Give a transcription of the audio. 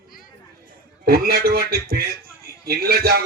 ఉన్నటువంటి ఇండ్ల జాగా.